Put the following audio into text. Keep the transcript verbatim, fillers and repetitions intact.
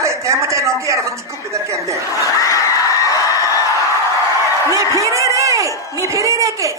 Te ma chai nong ki ar son chukup bitar ke ande. Ni phiri re, ni phiri re ke.